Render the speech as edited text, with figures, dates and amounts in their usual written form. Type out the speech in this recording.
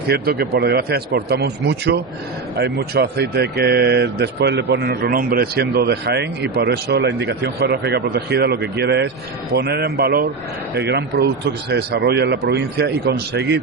Cierto que por desgracia exportamos mucho, hay mucho aceite que después le ponen otro nombre siendo de Jaén, y por eso la indicación geográfica protegida lo que quiere es poner en valor el gran producto que se desarrolla en la provincia y conseguir.